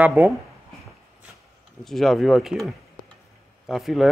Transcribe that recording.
Tá bom. A gente já viu aqui, ó. Tá filé.